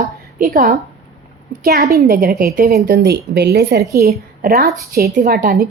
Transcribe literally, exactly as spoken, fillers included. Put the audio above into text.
ఇక క్యాబిన్ దగ్గరకైతే వెళ్తుంది. వెళ్ళేసరికి రాజ్ చేతివాటాన్ని.